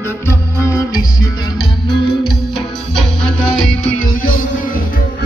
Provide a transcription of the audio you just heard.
To'oni si tananu, adai piuyo.